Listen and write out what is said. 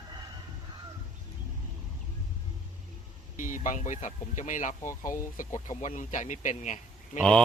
ที่บางบริษัทผมจะไม่รับเพราะเขาสะกดคำว่าน้ำใจไม่เป็นไงไม่ได้